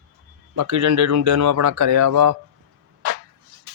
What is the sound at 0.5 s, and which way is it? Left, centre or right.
Speech, right.